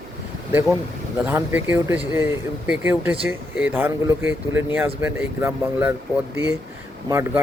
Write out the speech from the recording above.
দেখুন ধান পেকে উঠেছে। এই ধানগুলোকে তুলে নিয়ে আসবেন এই গ্রাম বাংলার পথ দিয়ে মাঠঘাট।